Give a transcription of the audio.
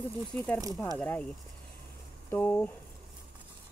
तो दूसरी तरफ भाग रहा है ये। तो।